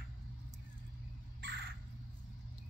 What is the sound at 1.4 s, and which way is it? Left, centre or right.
Crow, right.